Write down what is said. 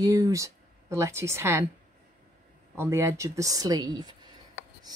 Use the lettuce hem on the edge of the sleeve.